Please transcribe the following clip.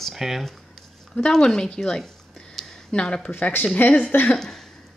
Pan. But that wouldn't make you like not a perfectionist.